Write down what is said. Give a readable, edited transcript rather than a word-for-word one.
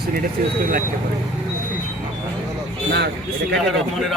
এটা চেঞ্জ করে লাগতে পারে না। এটা।